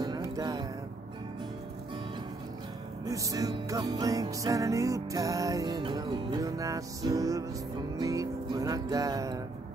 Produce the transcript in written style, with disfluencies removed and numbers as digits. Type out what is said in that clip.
When I die. New suit, cufflinks, and a new tie, and a real nice service for me when I die.